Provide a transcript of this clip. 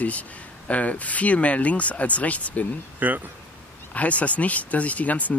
Viel mehr links als rechts bin, heißt das nicht, dass ich die ganzen